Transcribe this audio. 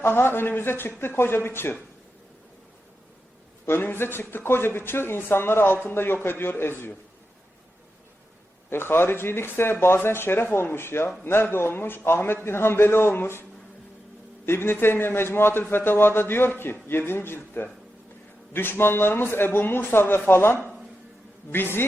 Aha önümüze çıktı koca bir çığ. Önümüze çıktı koca bir çığ, insanları altında yok ediyor, eziyor. Haricilikse bazen şeref olmuş ya. Nerede olmuş? Ahmet bin Hanbeli olmuş. İbn-i Teymiye Mecmuatül Fetavada diyor ki 7. ciltte, düşmanlarımız Ebu Musa ve falan bizi